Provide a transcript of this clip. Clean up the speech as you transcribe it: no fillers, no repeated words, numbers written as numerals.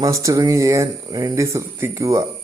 Mustering ചെയ്യാൻ വേണ്ടി ശ്രദ്ധിക്കുക.